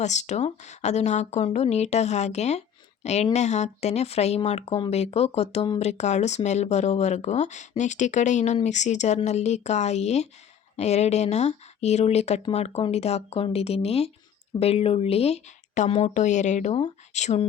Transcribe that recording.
ಅಷ್ಟು ಅದನ್ನು ಹಾಕ್ಕೊಂಡು ನೀಟಾಗಿ ಹಾಗೆ ಎಣ್ಣೆ ಹಾಕ್ತೇನೆ ಫ್ರೈ ಮಾಡ್ಕೊಬೇಕು ಕೊತ್ತಂಬರಿ ಕಾಳು ಸ್ಮೆಲ್ ಬರೋವರೆಗೂ. ನೆಕ್ಸ್ಟ್ ಈ ಕಡೆ ಇನ್ನೊಂದು ಮಿಕ್ಸಿ ಜಾರ್ನಲ್ಲಿ ಕಾಯಿ ಎರಡೇನ ಈರುಳ್ಳಿ ಕಟ್ ಮಾಡ್ಕೊಂಡಿದ್ದು ಹಾಕ್ಕೊಂಡಿದ್ದೀನಿ, ಬೆಳ್ಳುಳ್ಳಿ, ಟೊಮೊಟೊ 2, ಶುಂಠಿ.